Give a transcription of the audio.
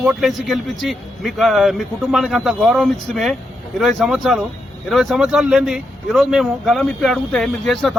ఓట్లేసి గెలిపించి మీ కుటుంబానికి అంత గౌరవం ఇస్తే 20 సంవత్సరాలు, 20 సంవత్సరాలు లేనిది ఈరోజు మేము గలం ఇప్పి అడిగితే మీరు చేసిన.